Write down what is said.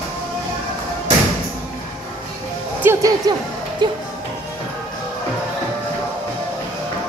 뛰어, 뛰어, 뛰어, 뛰어.